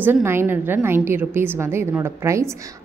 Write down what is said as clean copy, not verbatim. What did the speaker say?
990 rupees வந்து இதனோட price.